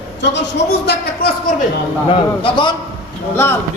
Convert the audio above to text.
যখন সবুজ দাগটা ক্রস করবে তখন লাল।